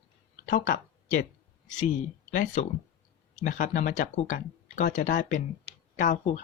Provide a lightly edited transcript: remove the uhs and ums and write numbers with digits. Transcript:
เท่ากับ 7 4 และ 0 นะครับนำมาจับคู่กันก็จะได้เป็น 9 คู่